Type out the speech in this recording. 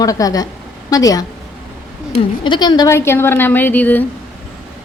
മുടക്കാതെ മതിയാ? ഇതൊക്കെ എന്താ വായിക്കാന്ന് പറഞ്ഞ അമ്മ എഴുതിയത്?